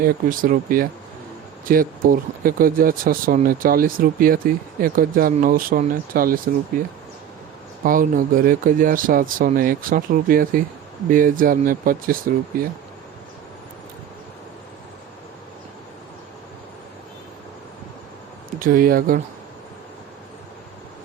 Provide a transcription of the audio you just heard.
21 રૂપિયા. જેતપુર 1640 રૂપિયાથી 1940 રૂપિયા. ભાવનગર 1761 રૂપિયાથી 2025 રૂપિયા. જોઈએ આગળ.